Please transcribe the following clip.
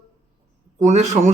কোণের সমষ্টি।